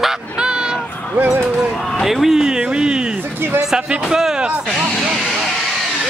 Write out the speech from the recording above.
Ouais. Eh oui, ça fait peur ça.